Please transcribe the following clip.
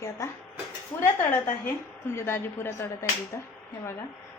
आता पुऱ्या तळत आहे, तुमचे दाजी पुऱ्या तळत आहे तिथं. हे बघा.